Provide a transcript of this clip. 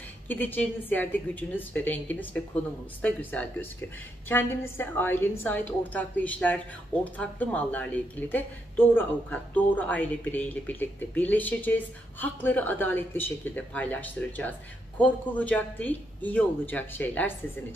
Gideceğiniz yerde gücünüz ve renginiz ve konumunuz da güzel gözüküyor. Kendinize, ailenize ait ortaklı işler, ortaklı mallarla ilgili de doğru avukat, doğru aile bireyiyle birlikte birleşeceğiz. Hakları adaletli şekilde paylaştıracağız. Korkulacak değil, iyi olacak şeyler sizin için.